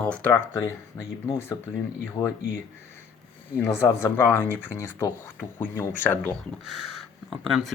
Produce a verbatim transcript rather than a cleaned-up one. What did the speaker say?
В тракторі наїбнувся, то він його і, і назад забрав, і мені приніс ту, ту хуйню, взагалі дохлу. Ну, в принципі,